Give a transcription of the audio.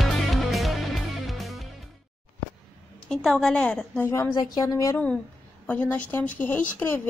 Então, galera, nós vamos aqui ao número 1, onde nós temos que reescrever.